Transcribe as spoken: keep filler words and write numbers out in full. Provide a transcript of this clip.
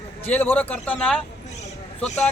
Gel भरो करताना स्वतः.